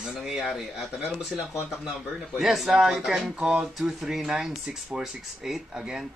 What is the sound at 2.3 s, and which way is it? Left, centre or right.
Speech, centre.